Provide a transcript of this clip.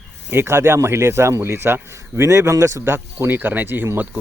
एखाद्या महिलेचा, मुलीचा विनयभंगसुद्धा कोणी करण्याची हिंमत.